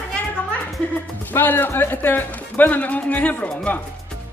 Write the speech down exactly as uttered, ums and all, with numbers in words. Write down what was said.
Mañana, ¿cómo es? Va, este, bueno, un ejemplo, va.